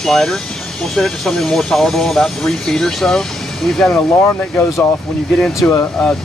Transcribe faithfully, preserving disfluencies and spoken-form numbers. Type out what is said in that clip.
Slider. We'll set it to something more tolerable, about three feet or so. And you've got an alarm that goes off when you get into a, a